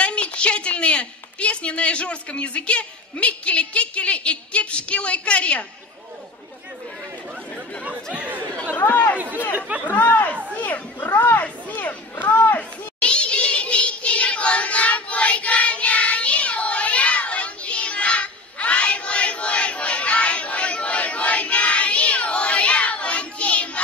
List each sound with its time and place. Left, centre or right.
0.0 s a woman's voice: left
7.8 s speech: right
9.8 s speech: left
12.5 s a sound: left